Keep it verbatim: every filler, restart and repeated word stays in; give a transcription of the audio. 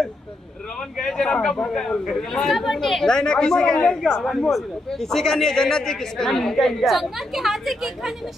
रमन गए जन्म का भूखा है। किसका बर्थडे? नहीं नहीं, किसी का नहीं, किसी का नहीं है जन्नत जी, किसका नहीं। जन्नत के हाथ से केक खाने में।